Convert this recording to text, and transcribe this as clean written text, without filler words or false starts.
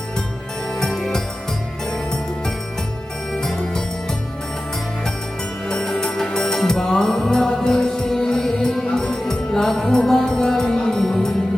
বাংলাদেশে লাখো বাঙালি।